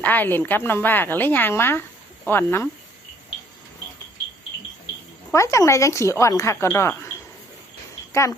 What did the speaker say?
อ้ายเล่นกับน้ำว้าก็เลยย่างมาอ้อนนำ ควายจั่งใดจั่งขี้อ้อนคักกะด้อ ก้าน